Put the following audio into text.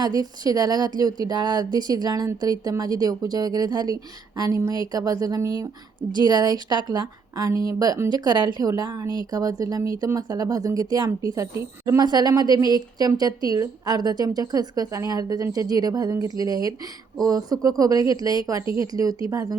आधीच शिजायला घातली होती डाळ. अर्धी शिजल्यानंतर इथं माझी देवपूजा वगैरे झाली आणि मग एका बाजूला मी जिरा राईस टाकला आणि म्हणजे करायला ठेवला आणि एका बाजूला मी इथं मसाला भाजून घेते आमटीसाठी. तर मसाल्यामध्ये मी 1 चमचा तीळ, अर्धा चमचा खसखस आणि अर्धा चमचा जिरं भाजून घेतलेले आहेत. सुकं खोबरं घेतलं, एक वाटी घेतली होती भाजून.